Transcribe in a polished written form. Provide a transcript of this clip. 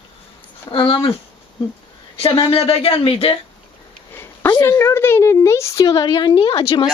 Anamın işte Memle Bey gelmeydi. Annenin ördeğini ne istiyorlar yani, niye acımasız?